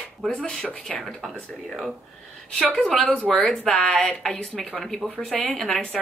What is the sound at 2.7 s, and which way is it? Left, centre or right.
A woman's voice, centre.